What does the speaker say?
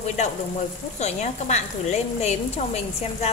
Với đậu được 10 phút rồi nhé. Các bạn thử nêm nếm cho mình xem gia.